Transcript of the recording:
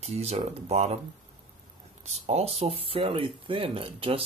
Keys are at the bottom. It's also fairly thin, just